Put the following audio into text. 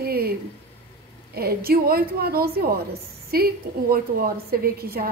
De 8 a 12 horas. Se com 8 horas você vê que já